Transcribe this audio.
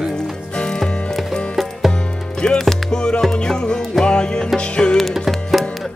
Just put on your Hawaiian shirt.